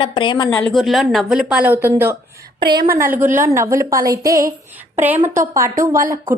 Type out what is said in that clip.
ప్రేమ నలుగురిలో నవ్వుల పాలవుతుందో. ప్రేమ నలుగురిలో నవ్వుల పాలైతే ప్రేమతో పాటు వాళ్ళ